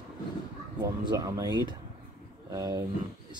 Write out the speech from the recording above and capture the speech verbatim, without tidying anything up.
ones that I made. Um, it's